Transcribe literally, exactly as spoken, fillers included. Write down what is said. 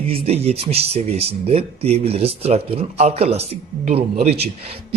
yüzde yetmiş seviyesinde diyebiliriz traktörün arka lastik durumları için.